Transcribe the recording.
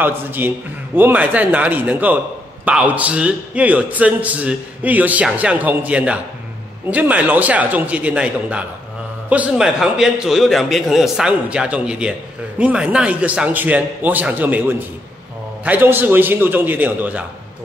资金，我买在哪里能够保值又有增值又有想象空间的？你就买楼下有中介店那一栋大楼，或是买旁边左右两边可能有3、5家中介店，你买那一个商圈，我想就没问题。台中市文心路中介店有多少？